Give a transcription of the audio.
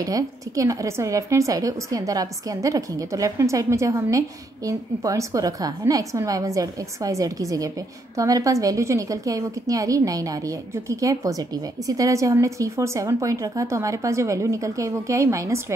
है, ठीक है ना, sorry left hand side है, उसके अंदर आप इसके अंदर रखेंगे। तो left hand side में जब हमने इन पॉइंट्स को रखा है ना, x1 y1 z x y z की जगह पे, तो हमारे पास वैल्यू जो निकल के आई वो कितनी आ रही है, 9 आ रही है, जो कि क्या है, पॉजिटिव है। इसी तरह जब हमने 3 4 7 पॉइंट रखा तो हमारे पास जो वैल्यू निकल के आई वो क्या आई, -12।